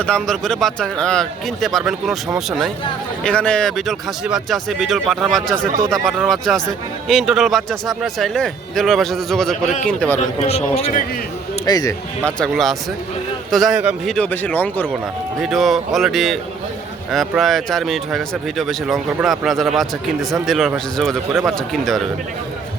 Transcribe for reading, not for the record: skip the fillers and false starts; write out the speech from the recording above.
দাম দর করে বাচ্চা কিনতে পারবেন, কোনো সমস্যা নাই। এখানে বিটল খাসির বাচ্চা আছে, বিটল পাঠার বাচ্চা আছে, তোতা পাঠার বাচ্চা আছে, ইন টোটাল বাচ্চা আছে। আপনারা চাইলে দেলোয়ার ভাইয়ের সাথে যোগাযোগ করে কিনতে পারবেন, কোনো সমস্যা নেই। এই যে বাচ্চাগুলো আছে। তো যাই হোক, আমি ভিডিও বেশি লং করব না, ভিডিও অলরেডি প্রায় 4 মিনিট হয়ে গেছে, ভিডিও বেশি লং করবো না। আপনারা যারা বাচ্চা কিনতে চান দেলোয়ার ভাইয়ের সাথে যোগাযোগ করে বাচ্চা কিনতে পারবেন।